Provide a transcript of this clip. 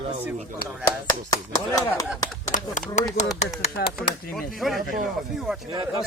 Валера, это Ужгород ДЮСШ тоже 3 месяца.